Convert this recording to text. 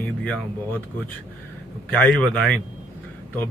दिया, बहुत कुछ क्या ही बताएं। तो।